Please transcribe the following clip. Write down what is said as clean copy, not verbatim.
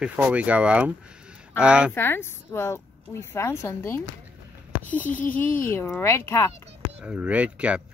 Before we go home. We found something. Hee hee hee hee, red cap. A red cap.